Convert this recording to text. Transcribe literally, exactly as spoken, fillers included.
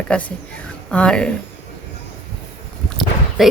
কাছে। আর।